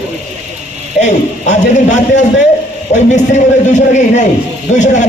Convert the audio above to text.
এই আর যেদিন বাড়তে আসবে ওই মিস্ত্রি বোধহয় 200 টাকাই নেই, 200 টাকা।